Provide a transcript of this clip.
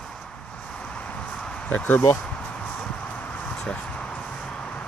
That curveball? Okay.